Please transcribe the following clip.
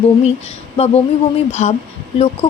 বমি বা বমি বমি ভাব লক্ষ্য।